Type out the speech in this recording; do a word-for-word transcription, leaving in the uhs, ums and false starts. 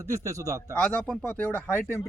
दिसतंय सुद्धा आता. आज आपण पाहतो एवढं हाय टेम्परेचर.